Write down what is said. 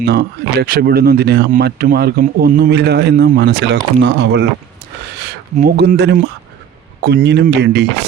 രക്ഷപ്പെടുന്നതിന് മറ്റു മാർഗം ഒന്നുമില്ല എന്ന് മനസ്സിലാക്കുന്ന അവൾ മുകുന്ദനും കുഞ്ഞിനും വേണ്ടി.